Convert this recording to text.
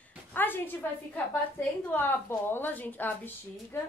A gente vai ficar batendo a bola, a bexiga.